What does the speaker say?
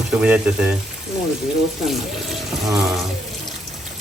সুবিধা হইতেছে। মুরগি রোস্ট রান্না। হ্যাঁ।